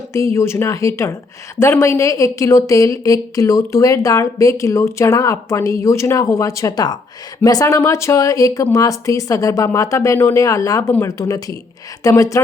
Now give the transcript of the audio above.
શક્તિ યોજના હેઠળ દર મહિને 1 કિલો તેલ, 1 કિલો તુવેર દાળ, 2 કિલો ચણા આપવાની યોજના હોવા છતાં મહેસાણામાં 6 એક માસથી સગર્ભા માતા બહેનોને આ લાભ મળતો નથી. તેમજ 3